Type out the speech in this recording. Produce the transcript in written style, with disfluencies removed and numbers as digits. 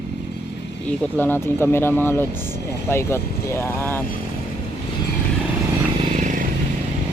Iikot lang natin yung camera, mga lods. Yan, paikot. Yan.